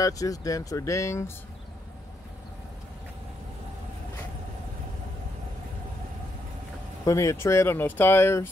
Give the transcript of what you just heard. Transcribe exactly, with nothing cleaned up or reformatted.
Scratches, dents, or dings. Plenty of tread on those tires.